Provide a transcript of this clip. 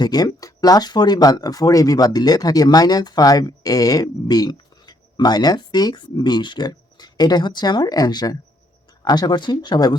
থেকে plus 4ab বাদ দিলে থাকে -5ab minus 6b square। এটাই হচ্ছে আমার অ্যান্সার। আশা করছি সবাই।